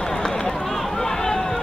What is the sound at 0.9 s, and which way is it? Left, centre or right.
Run, left.